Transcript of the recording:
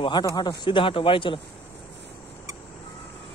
হাঁটো হাঁটো, সিধা হাঁটো, বাড়ি চলো।